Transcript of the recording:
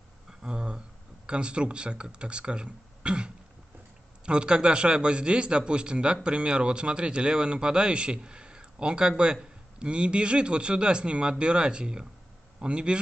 Конструкция, как так скажем. Вот когда шайба здесь, допустим, да, к примеру, вот смотрите, левый нападающий, он как бы не бежит вот сюда с ним отбирать ее. Он не бежит.